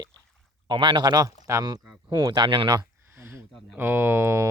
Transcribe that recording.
ออกมาเนาะครับเนาะตาม ครับ หู้ตามหยังเนาะ ตามหูตามหยัง โอ้